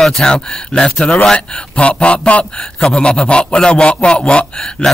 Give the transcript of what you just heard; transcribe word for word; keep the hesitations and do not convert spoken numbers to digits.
Town, left to the right, pop, pop, pop, cop 'em up a pop, with a what, what, what, left.